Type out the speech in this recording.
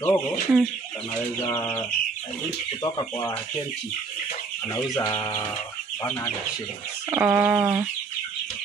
Dogo kanaweza, I think kutoka kwa Kenchi anauza 100 shillings. Oh.